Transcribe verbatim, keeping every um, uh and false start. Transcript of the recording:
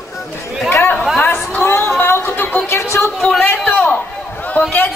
Така, Васко, малкото кукерче от полето. Пакет.